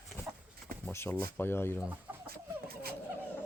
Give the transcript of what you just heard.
Maşallah bayağı iri ha.